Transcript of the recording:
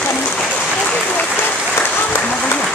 Come over here.